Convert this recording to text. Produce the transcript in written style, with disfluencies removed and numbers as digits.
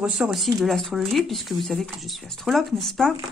Ressort aussi de l'astrologie, puisque vous savez que je suis astrologue, n'est-ce pas?